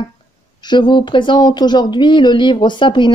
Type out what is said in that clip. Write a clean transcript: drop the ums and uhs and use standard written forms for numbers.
Je vous présente aujourd'hui le livre Sabrina.